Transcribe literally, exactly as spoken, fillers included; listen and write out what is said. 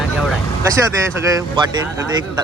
कसे होते सगळे वाटे? म्हणजे एक.